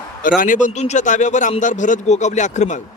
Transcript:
राणे बंधूंच्या दाव्यावर आमदार भरत गोगावले आक्रमक.